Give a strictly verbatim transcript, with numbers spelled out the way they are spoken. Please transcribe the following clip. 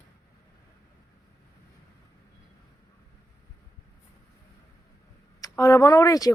Arabanı oraya çek.